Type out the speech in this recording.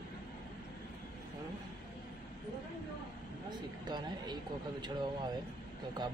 બરાબર? સિક્કાને એક વખત ઉછાળવામાં આવે તો.